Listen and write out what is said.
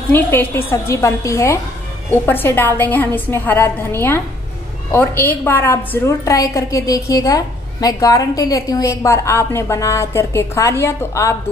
इतनी टेस्टी सब्जी बनती है। ऊपर से डाल देंगे हम इसमें हरा धनिया। और एक बार आप ज़रूर ट्राई करके देखिएगा, मैं गारंटी लेती हूँ एक बार आपने बना करके खा लिया तो आप।